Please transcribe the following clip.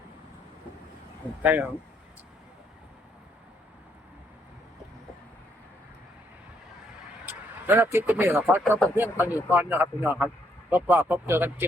ใช่ครับ สำหรับคลิปนี้ก็ขอจบเพียงเท่านี้ก่อนนะครับพี่น้องครับพบเจอกันคลิป